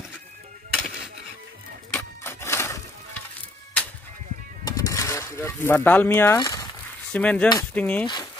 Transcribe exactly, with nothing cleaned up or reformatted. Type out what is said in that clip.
बा दालमिया सिमेन्टजों सुटिंनि।